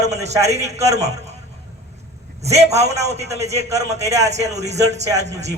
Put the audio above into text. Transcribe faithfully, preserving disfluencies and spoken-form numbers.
અને શારીરિક કર્મ. જે ભાવનાઓથી તમે જે કર્મ કર્યા છે એનું રિઝલ્ટ છે આજનું જીવન.